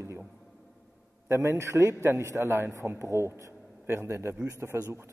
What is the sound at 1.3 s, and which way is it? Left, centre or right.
A man's voice, right.